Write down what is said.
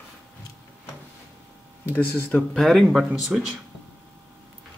This is the pairing button switch.